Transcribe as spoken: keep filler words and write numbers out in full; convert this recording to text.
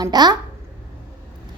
అనమాట.